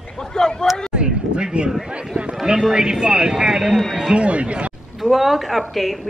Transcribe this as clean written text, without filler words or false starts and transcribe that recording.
Let's go, Brady! Rigler. Number 85, Adam Zorn. Vlog update.